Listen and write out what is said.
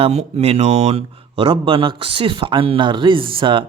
মুমিনুন রব্বানা কশিফ আন্না রিজসা।